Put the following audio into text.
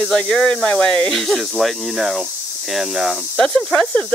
He's like, you're in my way. He's just letting you know. And that's impressive.